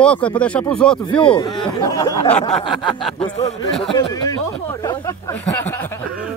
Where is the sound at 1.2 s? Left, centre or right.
Centre.